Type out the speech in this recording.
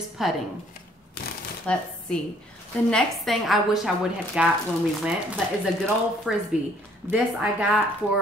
Putting. Let's see. The next thing I wish I would have got when we went, but is a good old Frisbee. This I got for